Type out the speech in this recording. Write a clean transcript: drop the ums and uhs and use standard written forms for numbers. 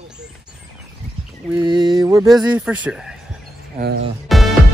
We were busy for sure.